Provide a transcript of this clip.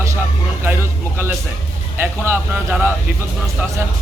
আশা পূরণ কাইরোজ মোকাল্লেসে। এখনও আপনারা যারা বিপদগ্রস্ত আছেন,